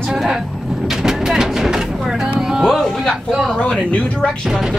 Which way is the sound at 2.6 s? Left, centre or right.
Centre.